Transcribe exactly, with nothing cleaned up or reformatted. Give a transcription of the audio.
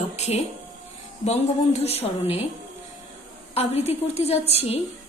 লক্ষ্যে বঙ্গবন্ধুর স্মরণে আবৃত্তি করতে যাচ্ছি।